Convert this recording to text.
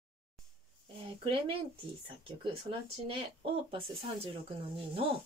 クレメンティ作曲ソナチネオーパス36の2の。